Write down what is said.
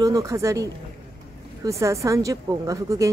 の飾り房30本が復元。